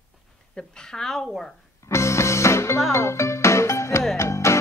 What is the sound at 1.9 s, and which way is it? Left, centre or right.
Music, left.